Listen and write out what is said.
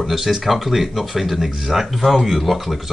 Now it says calculate, not find an exact value, luckily, because